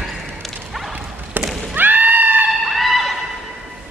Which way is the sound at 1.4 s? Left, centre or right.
Right.